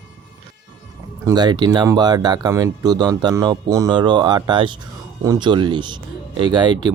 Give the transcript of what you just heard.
গাড়িটির number Dhaka metro দন্তান্ন 15 28 39। এই গাড়িটি।